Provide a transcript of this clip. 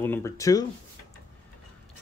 Number 2.